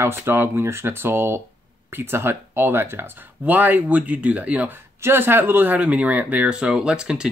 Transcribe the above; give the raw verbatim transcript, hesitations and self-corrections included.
Dog, Wiener Schnitzel, Pizza Hut, all that jazz. Why would you do that? You know, just had a little had a mini rant there, so let's continue.